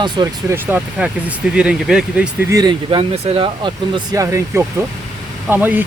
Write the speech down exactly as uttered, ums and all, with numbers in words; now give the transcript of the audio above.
Sonraki süreçte artık herkes istediği rengi, belki de istediği rengi. Ben mesela aklımda siyah renk yoktu. Ama iyi.